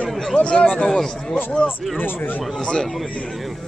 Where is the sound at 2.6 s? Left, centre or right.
Left.